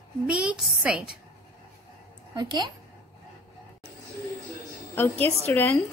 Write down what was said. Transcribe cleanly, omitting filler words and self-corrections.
Beach side. Okay. Okay students.